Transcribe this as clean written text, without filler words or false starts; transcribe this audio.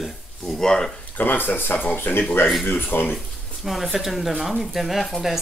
Pour voir comment ça a fonctionné pour arriver où ce qu'on est. On a fait une demande, évidemment, à la Fondation.